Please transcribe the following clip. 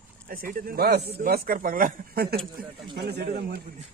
बस बस कर पगला। ମାନେ ସେଇଟା ତ ମୋର।